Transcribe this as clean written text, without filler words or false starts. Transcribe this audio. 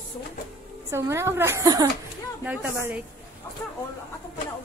So muna obra. Nagtabalik. After all, ang atong panaog.